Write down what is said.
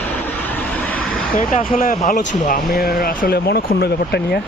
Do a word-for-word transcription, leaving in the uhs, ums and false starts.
তো এটা আসলে ভালো ছিল, আমি আসলে মনক্ষুণ্ণ ব্যাপারটা নিয়ে।